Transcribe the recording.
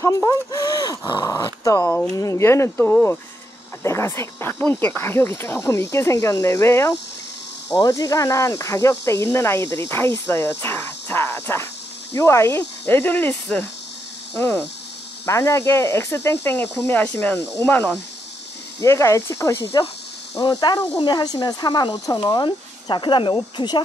3번? 아따, 얘는 또 내가 딱 보니까 가격이 조금 있게 생겼네. 왜요? 어지간한 가격대 있는 아이들이 다 있어요. 자, 요 아이 에둘리스. 만약에 X땡땡에 구매하시면 5만원. 얘가 에치컷이죠? 따로 구매하시면 45,000원. 자, 그 다음에 옵투샤.